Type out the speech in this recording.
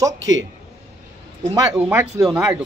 Só que o Marcos Leonardo,